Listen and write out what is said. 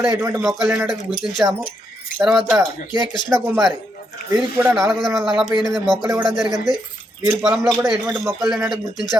ఎటువంటి మొక్కలు లేనట్టు గుర్తించాము. తర్వాత కె కృష్ణకుమారి, వీరికి కూడా 448 మొక్కలు ఇవ్వడం జరిగింది. వీరి పొలంలో కూడా ఎటువంటి మొక్కలు లేనట్టు గుర్తించాము.